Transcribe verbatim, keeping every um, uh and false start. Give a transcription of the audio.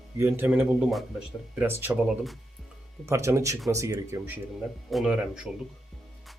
Yöntemini buldum arkadaşlar. Biraz çabaladım. Bu parçanın çıkması gerekiyormuş yerinden. Onu öğrenmiş olduk.